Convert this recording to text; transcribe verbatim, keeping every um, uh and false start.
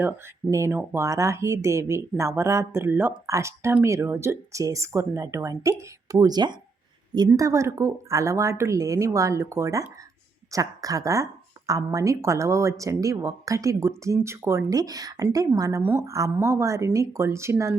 నేను వారాహిదేవి నవరాత్రుల్లో అష్టమి రోజు చేసుకున్నటువంటి పూజ. ఇంతవరకు అలవాటు లేని వాళ్ళు కూడా చక్కగా అమ్మని కొలవవచ్చండి. ఒక్కటి గుర్తుంచుకోండి, అంటే మనము అమ్మవారిని కొలిచిన.